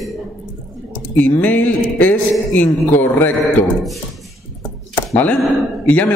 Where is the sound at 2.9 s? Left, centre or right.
Left.